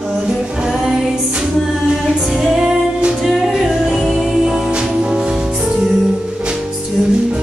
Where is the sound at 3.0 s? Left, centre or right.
Centre.